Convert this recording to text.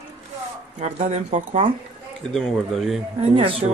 Guardate un po' qua. Che dobbiamo guardare? Niente.